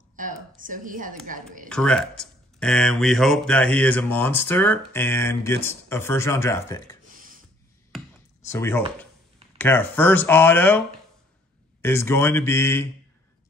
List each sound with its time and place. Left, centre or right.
0.1 s a woman's voice: right
1.7 s speech: centre
8.5 s speech: centre
11.8 s speech: centre